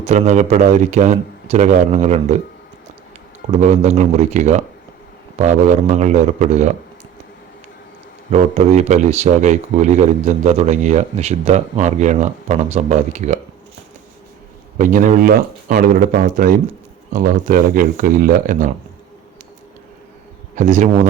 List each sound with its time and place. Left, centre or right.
0.0 s speech: right
3.6 s speech: right
8.3 s speech: right
14.8 s speech: right
20.6 s speech: right